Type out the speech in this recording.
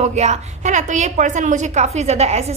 हो गया, है ना। तो ये पर्सन मुझे काफ़ी ज़्यादा ऐसे।